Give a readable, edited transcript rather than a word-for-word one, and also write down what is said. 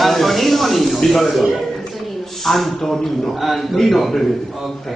Antonino o Nino? Viva le donne. Antonino. Antonino. Nino Benedetto. Ok.